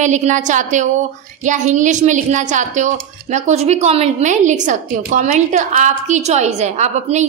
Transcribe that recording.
लिखना चाहते हो या इंग्लिश में लिखना चाहते हो, मैं कुछ भी कमेंट में लिख सकती हूँ। कमेंट आपकी चॉइस है, आप अपने